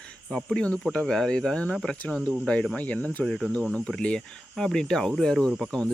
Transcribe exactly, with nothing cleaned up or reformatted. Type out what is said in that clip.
அப்படி வந்து போட்டால் வேறு ஏதாவதுனா பிரச்சனை வந்து உண்டாயிடுமா என்னன்னு சொல்லிட்டு வந்து ஒன்றும் புரியலையே அப்படின்ட்டு அவர் வேறு ஒரு பக்கம் வந்து.